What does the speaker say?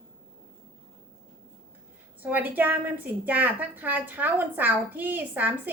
สวัสดีจ้าแม่มสินจ้าทักทายเช้าวันเสาร์ที่